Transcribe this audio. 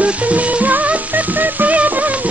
लूट लिया तकदीर।